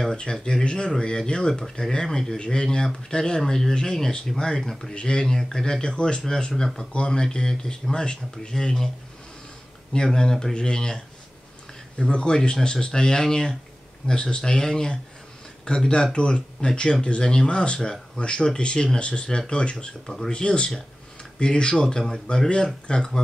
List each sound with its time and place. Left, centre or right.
0.1 s speech: centre
6.9 s speech: left
9.9 s speech: centre
12.0 s speech: left